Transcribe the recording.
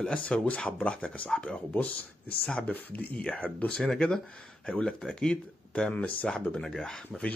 الأسفل واسحب براحتك يا صاحبي. اهو بص السحب في دقيقة، هتدوس هنا كده هيقول لك تأكيد تم السحب بنجاح، مفيش.